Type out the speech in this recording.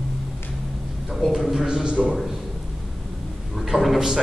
To open prison's doors, recovering of sight.